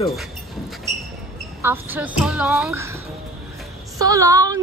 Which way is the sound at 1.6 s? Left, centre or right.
Centre.